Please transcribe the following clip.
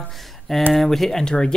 And we'd hit enter again.